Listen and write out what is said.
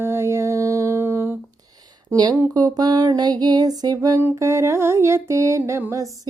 న్యంకుపాణయే శివంకరాయ తే నమః.